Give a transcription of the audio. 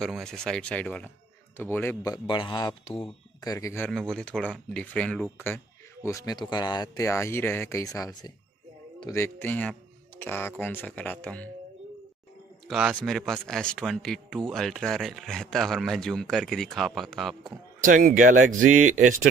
करूँ ऐसे side side वाला। तो बोले बढ़ा अब तू करके घर में बोले थोड़ा डिफरेंट लुक कर, उसमें तो कराते आ ही रहे कई साल से। तो देखते हैं आप क्या कौन सा कराता हूँ। काश मेरे पास S22 Ultra रहता और मैं जूम करके दिखा पाता आपको। Samsung Galaxy S।